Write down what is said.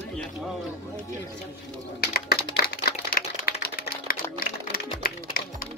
(no speech)